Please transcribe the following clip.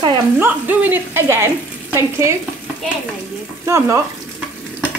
I am not doing it again. Thank you. Yeah, no, you. No, I'm not.